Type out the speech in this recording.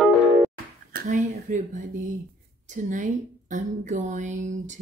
Hi everybody. Tonight I'm going to